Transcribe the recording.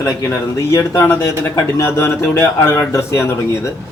മനസ്സിലാക്കിയിട്ടുണ്ടായിരുന്നത്. ഈ അടുത്താണ് അദ്ദേഹത്തിന്റെ കഠിനാധ്വാനത്തോടെ ആളുകൾ അഡ്രസ്സ് ചെയ്യാൻ തുടങ്ങിയത്.